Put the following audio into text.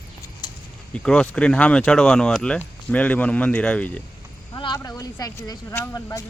એ cross કરીને સામે ચડવાનું એટલે મેલડીમાનું મંદિર આવી જાય. હાલો, આપણે ઓલી સાઈડ થી જઈશું, રામવન બાજુ.